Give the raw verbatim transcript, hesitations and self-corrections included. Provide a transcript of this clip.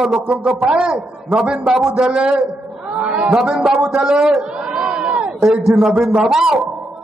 ଲୋକଙ୍କ ପାଇଁ ନବୀନ ବାବୁ ଦେଲେ? ନବୀନ ବାବୁ ଦେଲେ? ଏଇଠି ନବୀନ ବାବୁ।